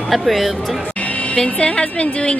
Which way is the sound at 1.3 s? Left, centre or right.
Left.